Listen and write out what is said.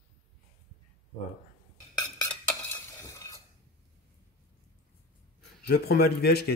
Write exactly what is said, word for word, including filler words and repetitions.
Voilà. Je prends ma livèche qui a